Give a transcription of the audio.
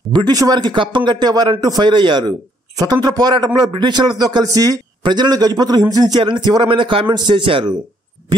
British వారికి కప్పం కట్టేవారంటూ fire అయ్యారు. స్వతంత్ర పోరాటంలో బ్రిటిషర్లతో కలిసి ప్రజలను గజపతులు హింసించారని తీవ్రమైన కామెంట్స్ చేశారు.